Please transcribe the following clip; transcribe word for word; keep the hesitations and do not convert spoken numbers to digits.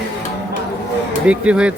বিক্রি হয়েছে।